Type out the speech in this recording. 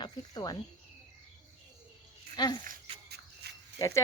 พริกสวน อ่ะ เดี๋ยวเจอ